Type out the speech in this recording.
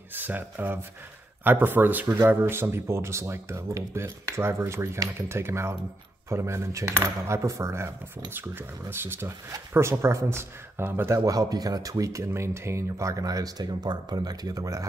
set of, I prefer the screwdrivers. Some people just like the little bit drivers where you kind of can take them out and put them in and change them out, but I prefer to have the full screwdriver. That's just a personal preference, but that will help you kind of tweak and maintain your pocket knives, take them apart, put them back together without